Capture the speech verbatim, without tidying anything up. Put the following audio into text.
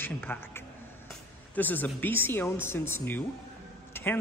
Pack. This is a B C owned since new, ten.